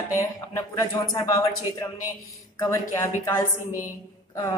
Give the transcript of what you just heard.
हैं। अपना पूरा जौनसार बावर क्षेत्र हमने कवर किया, अभी कालसी में,